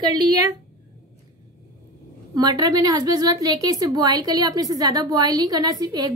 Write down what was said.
कर ली है। मटर मैंने हस्बे ज़रूरत लेके इसे बॉयल कर लिया। आपने इसे ज़्यादा बॉयल नहीं करना, सिर्फ एक।